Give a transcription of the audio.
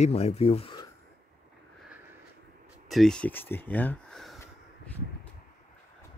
My view 360, yeah.